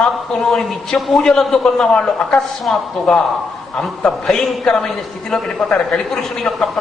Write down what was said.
పరమాత్మలోని నిత్య పూజలు అందుకున్న వాళ్ళు అకస్మాత్తుగా అంత భయంకరమైన స్థితిలో వెళ్ళిపోతారు. కలిపురుషుని యొక్క.